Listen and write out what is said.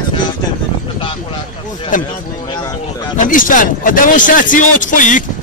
Nem, István, a demonstráció ott folyik.